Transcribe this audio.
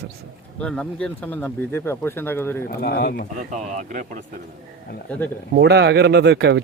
ಅಲ್ಲ, ನಮ್ಗೇನು ಸಂಬಂಧ? ನಮ್ಮ ಬಿಜೆಪಿ ಅಪೋಸಿಷನ್ ಆಗೋದ್ರಿ. ಅದ ತಾವು ಆಗ್ರಹ ಪಡಿಸ್ತಾರೆ. ಎದಕ್ಕೆ? ಮೂಡ ಹಗರಣದ.